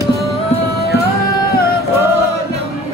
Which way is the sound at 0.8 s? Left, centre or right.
Left.